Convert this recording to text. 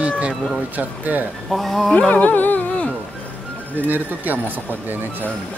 テーブル置いちゃって。ああ、なるほど。そうで、寝るときはもうそこで寝ちゃうみたい。